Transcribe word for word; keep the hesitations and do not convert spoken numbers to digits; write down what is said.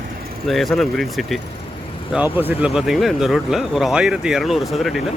இந்த SNM green city ஆப்போசிட்டில் பார்த்தீங்கன்னா இந்த ரோட்டில் ஒரு ஆயிரத்தி இரநூறு சதுரடியில்.